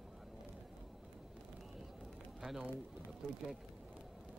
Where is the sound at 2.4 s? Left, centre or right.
Centre.